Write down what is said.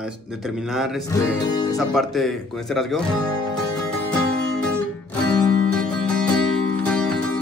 De terminar esa parte con este rasgueo.